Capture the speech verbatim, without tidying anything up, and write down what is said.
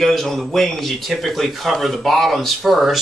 Goes on the wings, you typically cover the bottoms first.